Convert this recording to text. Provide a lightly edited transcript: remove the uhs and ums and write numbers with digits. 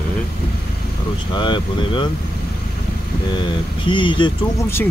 하루 잘 보내면, 예, 비 이제 조금씩.